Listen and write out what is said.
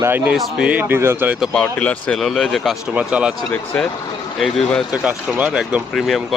9 HP diesel চালিত power tiller sell হলে যে কাস্টমার চালাচ্ছে দেখছে, এই দুই ভাই হচ্ছে কাস্টমার, একদম প্রিমিয়াম।